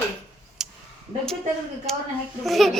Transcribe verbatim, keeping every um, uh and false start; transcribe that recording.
ಡಬ್ಬಿ ತೆಗೆದು ಕವರ್ನ ಹಾಕಿ.